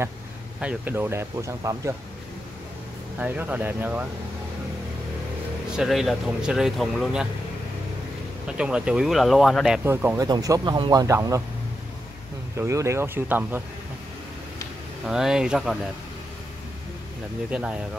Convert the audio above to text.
Thấy được cái độ đẹp của sản phẩm chưa? Thấy rất là đẹp nha các bác. Series là thùng, series thùng luôn nha. Nói chung là chủ yếu là loa nó đẹp thôi, còn cái thùng xốp nó không quan trọng đâu. Chủ yếu để có sưu tầm thôi. Đấy, rất là đẹp. Đẹp như thế này.